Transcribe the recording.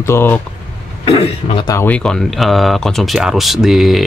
Untuk mengetahui konsumsi arus di